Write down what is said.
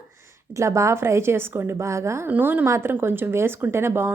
ఇట్లా బాగా ఫ్రై చేసుకోండి. బాగా నూనె మాత్రం కొంచెం వేసుకుంటేనే బాగుంటుంది.